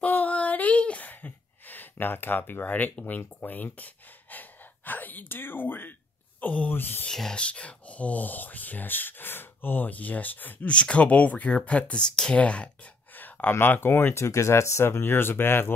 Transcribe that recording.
Buddy. Not copyrighted. Wink, wink. How you doing? Oh, yes. Oh, yes. Oh, yes. You should come over here and pet this cat. I'm not going to because that's 7 years of bad luck.